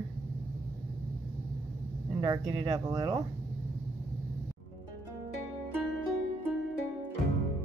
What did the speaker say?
And darken it up a little.